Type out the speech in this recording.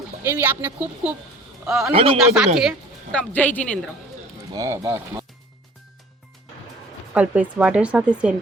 એવી આપને ખૂબ ખૂબ અનુમોદના સાથે જય જિનેન્દ્ર. કલ્પેશ વાઢેર સાથે.